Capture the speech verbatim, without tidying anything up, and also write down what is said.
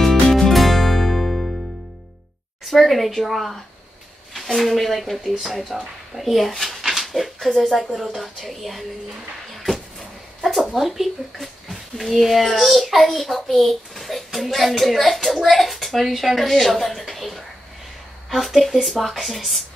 So we're gonna draw. And then we like rip these sides off. But yeah. Because there's like little dots right, yeah, and then you, yeah. That's a lot of paper. Yeah. Honey, help me. Lift, What are you trying to do? Lift, lift, lift. What are you trying to do? Show them the paper. How thick this box is.